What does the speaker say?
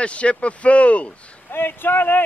Ship of Fools. Hey, Charlie!